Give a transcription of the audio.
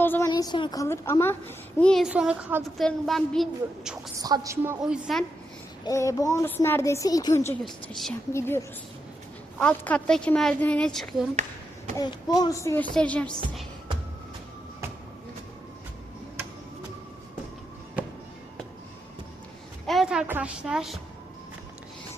O zaman en sona kalır ama niye en sona kaldıklarını ben bilmiyorum. Çok saçma. O yüzden bonus neredeyse ilk önce göstereceğim. Gidiyoruz. Alt kattaki merdivene çıkıyorum. Evet, bonusu göstereceğim size. Evet arkadaşlar.